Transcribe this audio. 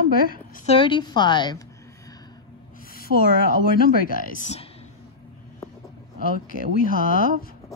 Number 35 for our number, guys. Okay, we have